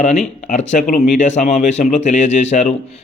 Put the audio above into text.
అని అర్చకులు మీడియా సమావేశంలో తెలియజేశారు.